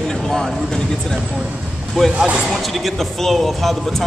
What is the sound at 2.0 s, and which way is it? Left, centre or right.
Speech, centre.